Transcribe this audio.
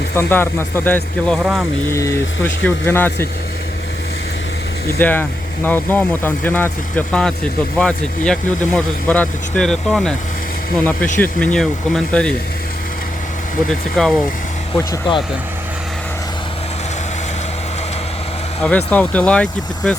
Стандартна 110 кг і стручків 12 іде на одному, там 12, 15 до 20. І як люди можуть збирати 4 тони, ну, напишіть мені в коментарі. Буде цікаво почитати. А ви ставте лайки, підписуйтесь.